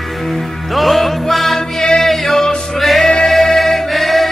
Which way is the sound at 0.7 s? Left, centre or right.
Centre.